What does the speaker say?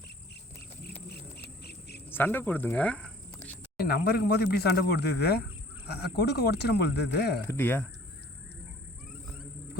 சண்டை போடுதுங்க. நம்ம இருக்கும்போது இப்படி சண்டை போடுது. இது கொடுக்க உடச்சிடும் பொழுது இது. தெரியலையா?